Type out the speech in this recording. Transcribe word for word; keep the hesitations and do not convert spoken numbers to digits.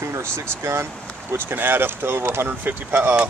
Tuner six gun, which can add up to over a hundred fifty uh,